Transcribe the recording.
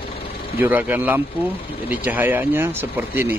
Juragan lampu, jadi cahayanya seperti ini.